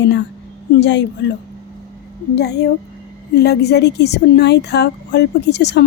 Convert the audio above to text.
না, যাই বলো। যাই হোক, লাক্সারি কিছু নাই থাক, অল্প কিছু সামান।